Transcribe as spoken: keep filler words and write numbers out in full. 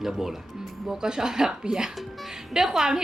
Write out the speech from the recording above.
แล้วโบล่ะ อืมโบก็ชอบถักเปีย ด้วยความที่